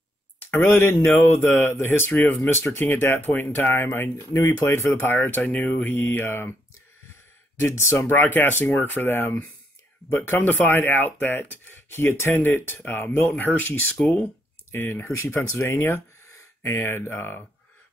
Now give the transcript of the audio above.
I really didn't know the history of Mr. King at that point in time. I knew he played for the Pirates. I knew he did some broadcasting work for them. But come to find out that he attended Milton Hershey School in Hershey, Pennsylvania, and